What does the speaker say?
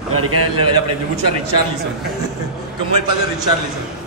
Marica le aprendió mucho a Richarlison. ¿Cómo es el pase de Richarlison?